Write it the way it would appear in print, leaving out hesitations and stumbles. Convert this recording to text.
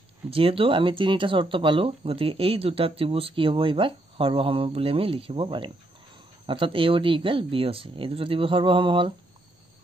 যিহেতু আমি তিনিটা চৰ্ত পালোঁ, গতিকে এই দুটা ত্ৰিভুজ কি হ'ব এইবাৰ? সৰ্বসম বুলি আমি লিখিব পাৰিম। অৰ্থাৎ AOD equal BOC, এই দুটা ত্ৰিভুজ সৰ্বসম হ'ল।